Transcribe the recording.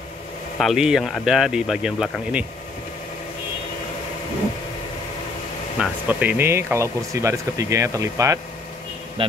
tali yang ada di bagian belakang ini. Nah, seperti ini kalau kursi baris ketiganya terlipat. Dan